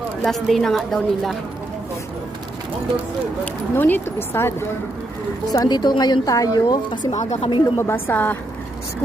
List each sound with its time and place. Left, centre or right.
0.3 s a woman's voice: centre
3.4 s speech: left
5.5 s a woman's voice: left
7.8 s speech: left